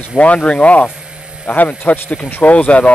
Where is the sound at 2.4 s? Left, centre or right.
Left.